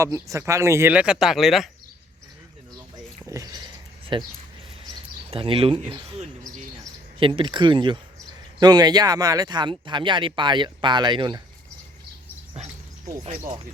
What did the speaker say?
สักพักหนึ่งเห็นแล้วก็ตักเลยนะ เดี๋ยวหนูลงไปเอง ใช่ตอนนี้ลุ้น เห็นคลื่นอยู่เมื่อกี้เนี่ย เห็นเป็นคลื่นอยู่นู่นไงย่ามาแล้วถามย่าที่ปลาอะไรนู่นนะ ปู่เคยบอกอยู่